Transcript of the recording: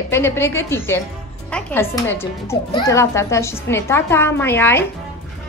Pene pregătite. Ok. Hai să mergem. Du-te la tata și spune: tata, mai ai?